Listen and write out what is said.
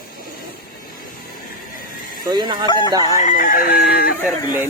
So yun ang kagandahan nung kay Sir Glenn.